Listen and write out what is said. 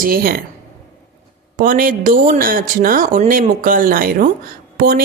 हैं. 1.75ன்னு ஆச்சுன்னா 1.75ன்னு ஆயிரும்.